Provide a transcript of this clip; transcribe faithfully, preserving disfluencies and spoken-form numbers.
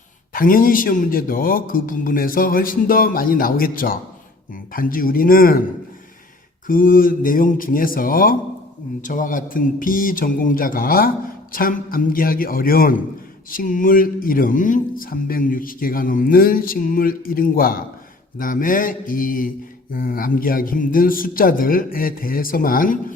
당연히 시험 문제도 그 부분에서 훨씬 더 많이 나오겠죠. 음, 단지 우리는 그 내용 중에서 음, 저와 같은 비전공자가 참 암기하기 어려운 식물 이름, 삼백육십 개가 넘는 식물 이름과 그 다음에 이 어, 암기하기 힘든 숫자들에 대해서만.